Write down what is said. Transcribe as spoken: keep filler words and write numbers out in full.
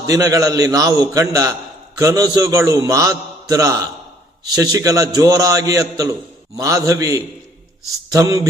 ದಿನಗಳಲ್ಲಿ ನಾವು ಕಂಡ ಕನಸುಗಳು ಮಾತ್ರ. ಶಶಿಕಲಾ ಜೋರಾಗಿ ಅತ್ತಳು. ಮಾಧವಿ ಸ್ತಂಭಿ.